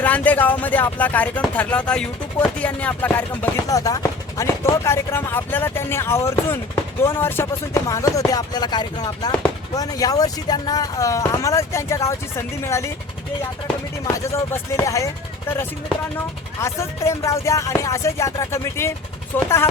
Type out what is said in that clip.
रांदे गावामध्ये आपला कार्यक्रम ठरला होता. यूट्यूबवरती यांनी आपला कार्यक्रम बघितला होता आणि तो कार्यक्रम आपल्याला त्यांनी आवर्जून 2 वर्षापासून ते मागत होते आपल्याला कार्यक्रम आपला. पण यावर्षी त्यांना आम्हाला त्यांच्या गावाची संधी मिळाली. ते यात्रा कमिटी माझ्याजवळ बसलेली आहे. तर रसिक मित्रांनो, असंच प्रेम राहू द्या आणि असंच यात्रा कमिटी स्वतः.